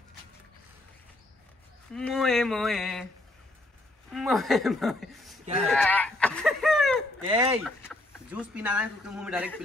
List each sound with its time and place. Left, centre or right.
2.0 s speech: centre
4.1 s a woman's voice: centre
5.4 s speech: right
5.7 s a sound: centre
7.2 s speech: centre
7.6 s speech: centre